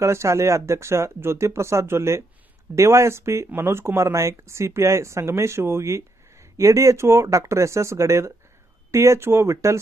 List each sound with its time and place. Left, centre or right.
0.0 s speech: right